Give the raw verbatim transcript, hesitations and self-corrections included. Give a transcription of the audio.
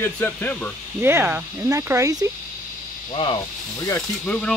Mid-September. Yeah, isn't that crazy? Wow. We gotta keep moving on.